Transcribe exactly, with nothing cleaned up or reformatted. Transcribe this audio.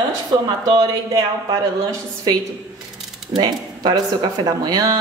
Anti-inflamatória, ideal para lanches feitos, né, para o seu café da manhã.